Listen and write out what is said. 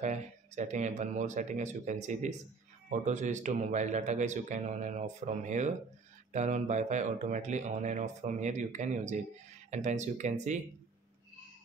Setting and one more setting, as you can see this auto switch to mobile data guys, you can on and off from here. Turn on Wi-Fi automatically on and off from here, you can use it. And friends, you can see.